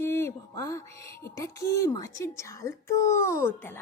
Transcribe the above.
বাবা, এটা কি মাছের ঝাল তো।